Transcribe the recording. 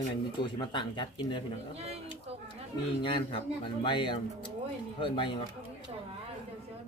งั้นโจสิมาตั้งจัดกินเลยพี่น้องเอ้ย มีงานครับมันใบ เพิ่นใบหยังวะ